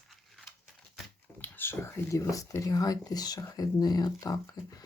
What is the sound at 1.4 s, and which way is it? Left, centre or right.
Speech, left.